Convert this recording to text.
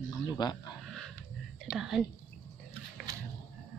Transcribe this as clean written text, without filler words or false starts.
Juga. Saya tahan.